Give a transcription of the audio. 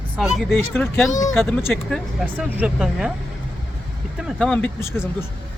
Sargıyı değiştirirken dikkatimi çekti. Versene şu cepten ya. Bitti mi? Tamam, bitmiş kızım, dur.